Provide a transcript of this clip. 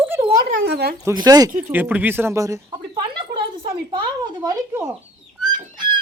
தூக்கிட்டு ஓடுறாங்க அவன். தூக்கிட்டே எப்படி வீசுறான் பாரு. அப்படி பண்ணக்கூடாது சாமி, பாவம் அது வலிக்கும்.